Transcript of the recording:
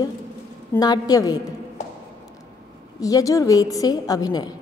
नाट्यवेद, यजुर्वेद से अभिनय।